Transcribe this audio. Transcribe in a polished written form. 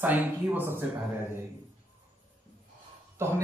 Sign की वो सबसे पहले आ जाएगी। तो हमने।